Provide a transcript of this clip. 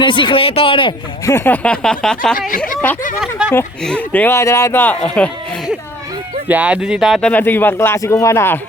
Ang sikreto, ano? Di ba, salamat po. Yan, si Tata na sa ibang klase kumana.